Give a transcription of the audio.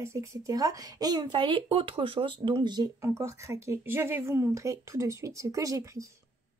Etc. Et il me fallait autre chose, donc j'ai encore craqué. Je vais vous montrer tout de suite ce que j'ai pris.